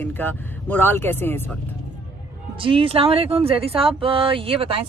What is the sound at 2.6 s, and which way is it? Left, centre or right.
Speech, centre.